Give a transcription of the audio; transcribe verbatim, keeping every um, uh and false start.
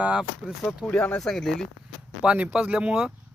प्रिन्सला थोडी आणायला सांगितलेली, पाणी पाजल्यामुळं.